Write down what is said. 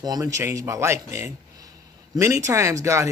And changed my life, man. Many times God